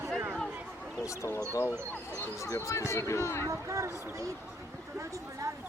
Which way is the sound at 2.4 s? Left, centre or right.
Left.